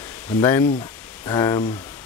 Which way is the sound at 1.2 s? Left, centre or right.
Centre.